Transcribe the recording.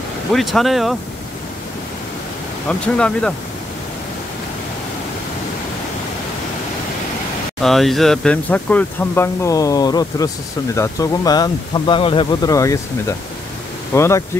물이 차네요. 엄청납니다. 이제 뱀사골 탐방로로 들어섰습니다. 조금만 탐방을 해보도록 하겠습니다. 워낙